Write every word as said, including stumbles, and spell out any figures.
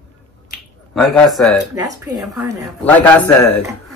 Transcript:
Like I said. That's pear and pineapple. Like I said.